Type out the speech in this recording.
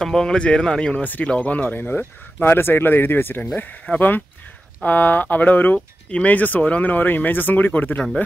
സംഭവങ്ങൾ ചേരുന്നതാണ് university logo എന്ന് പറയുന്നത്. നാല് സൈഡിൽ അത് എഴുതി വെച്ചിട്ടുണ്ട്. അപ്പം അവിടെ ഒരു ഇമേജസ്, ഓരോന്നിനും ഓരോ ഇമേജസും കൂടി കൊടുത്തിട്ടുണ്ട്.